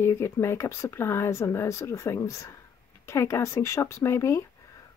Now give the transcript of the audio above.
You get makeup supplies and those sort of things. Cake icing shops maybe.